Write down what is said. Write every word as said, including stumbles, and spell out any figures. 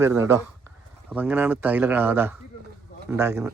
വരുന്നത് കേട്ടോ. അപ്പം അങ്ങനെയാണ് തൈല അതാ ഉണ്ടാക്കുന്നത്.